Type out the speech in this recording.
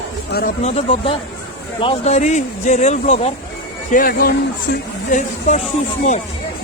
আর আপনাদের বদ্দা last diary যে rail blogger, সে এখন সুস্মক।